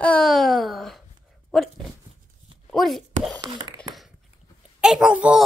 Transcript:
What is it? April Fool!